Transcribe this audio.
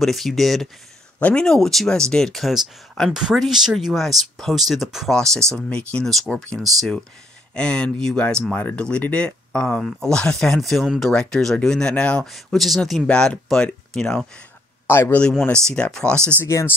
But if you did, let me know what you guys did, because I'm pretty sure you guys posted the process of making the Scorpion suit, and you guys might have deleted it. A lot of fan film directors are doing that now, which is nothing bad, but, you know, I really want to see that process again.